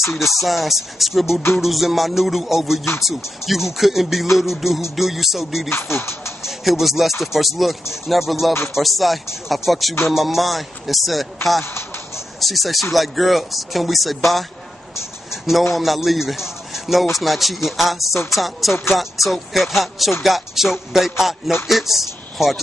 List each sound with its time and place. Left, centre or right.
0.4 s speech: centre
5.7 s speech: left
6.4 s speech: centre
12.4 s speech: centre
15.7 s a man's voice: centre